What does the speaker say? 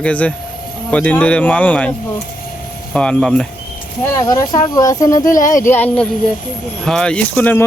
যে কদিন ধরে মাল নাই। হ্যাঁ, আনবাম না। হ্যাঁ, ঘরে সাগু আছে না দিলে এটি আন্য দিবে। হ্যাঁ, স্কুলের।